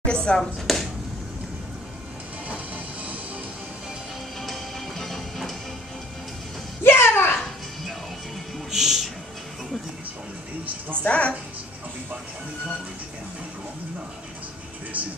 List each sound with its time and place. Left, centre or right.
0.0 s chopping: centre
0.4 s chopping: centre
2.4 s music: right
4.4 s music: centre
6.8 s a sound: left
8.7 s music: centre
11.0 s a woman's voice: left